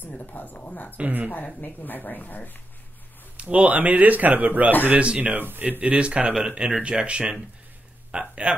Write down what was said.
Into the puzzle, and that's what's kind of making my brain hurt. Well, I mean, it is kind of abrupt. It is, you know, it is kind of an interjection.